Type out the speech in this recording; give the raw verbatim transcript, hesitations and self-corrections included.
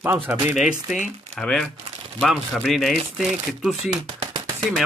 Vamos a abrir este. A ver, vamos a abrir a este, que tú sí, sí me